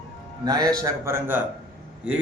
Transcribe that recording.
న్యాయశాఖ పరంగా ఏ